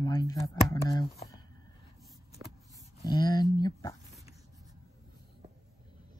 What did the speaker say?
Lines up, I don't know. And you're back.